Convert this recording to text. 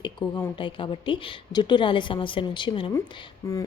ఎక్కువగా ఉంటాయి కాబట్టి జుట్టు రాలే సమస్య నుంచి మనం.